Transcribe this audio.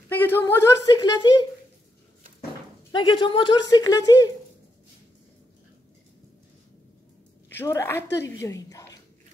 مگه تو موتورسیکلتی؟ مگه تو موتورسیکلتی؟ جرأت داری بیا این در.